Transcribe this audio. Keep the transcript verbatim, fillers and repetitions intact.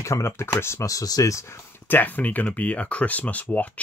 Coming up to Christmas, this is definitely going to be a Christmas watch.